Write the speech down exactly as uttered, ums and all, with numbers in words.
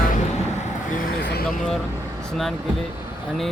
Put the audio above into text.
आम्ही त्रिवेणी संगमावर स्नान केले आणि.